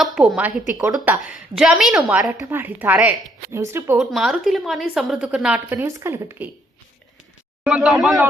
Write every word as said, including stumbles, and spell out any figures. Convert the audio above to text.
ತಪ್ಪು ಮಾಹಿತಿ ಕೊಡುತ್ತಾ ಜಮೀನು ಮಾರಾಟ ಮಾಡಿದ್ದಾರೆ. ನ್ಯೂಸ್ ರಿಪೋರ್ಟ್ ಮಾರುತಿ ಲಮಾನಿ, ಸಮೃದ್ಧ ಕರ್ನಾಟಕ ನ್ಯೂಸ್, ಕಲಘಟಗಿ. ಅಂತ ಬಂದು.